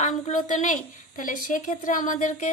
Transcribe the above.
টার্মগুলো তো নেই। তাহলে সেক্ষেত্রে আমাদেরকে